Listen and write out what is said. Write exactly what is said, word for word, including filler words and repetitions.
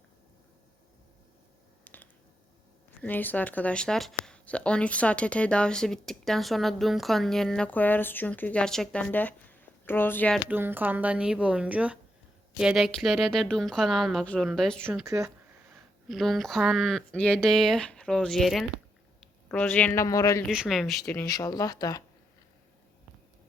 Neyse arkadaşlar. on üç saate tedavisi bittikten sonra Duncan'ın yerine koyarız. Çünkü gerçekten de Rozier Duncan'dan iyi bir oyuncu. Yedeklere de Duncan'ı almak zorundayız. Çünkü Duncan yedeği Rozier'in. Rozier'in de morali düşmemiştir inşallah da.